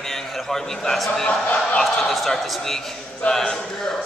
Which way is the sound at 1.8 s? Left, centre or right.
Centre.